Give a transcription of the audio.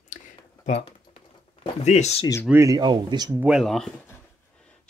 But this is really old. This Weller.